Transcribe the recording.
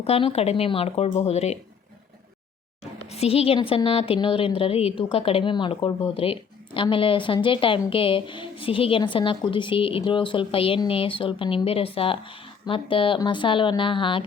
ತೂಕನೂ ಕಡಿಮೆ ಮಾಡ್ಕೊಳ್ಬಹುದು ರೀ. ಸಿಹಿ ಗೆಣಸನ್ನು ತಿನ್ನೋದ್ರಿಂದ ರೀ ತೂಕ ಕಡಿಮೆ ಮಾಡ್ಕೊಳ್ಬೋದು ರೀ. ಆಮೇಲೆ ಸಂಜೆ ಟೈಮ್ಗೆ ಸಿಹಿ ಗೆಣಸನ್ನು ಕುದಿಸಿ ಇದ್ರೊಳಗೆ ಸ್ವಲ್ಪ ಎಣ್ಣೆ, ಸ್ವಲ್ಪ ನಿಂಬೆ ರಸ ಮತ್ತು ಮಸಾಲವನ್ನು ಹಾಕಿ.